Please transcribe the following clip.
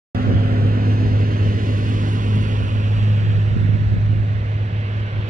(no speech)